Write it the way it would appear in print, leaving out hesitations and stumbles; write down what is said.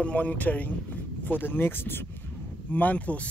Monitoring for the next month or so.